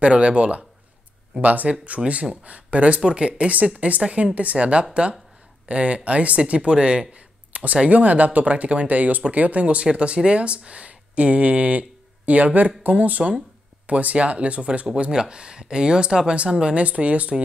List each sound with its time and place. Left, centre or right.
0.0 s speech: right
16.7 s speech: right